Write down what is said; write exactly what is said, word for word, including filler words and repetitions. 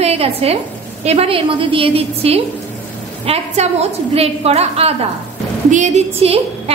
হয়ে গেছে। এবারে এর মধ্যে দিয়ে দিচ্ছি এক চামচ গ্রেট করা আদা, দিয়ে দিচ্ছি।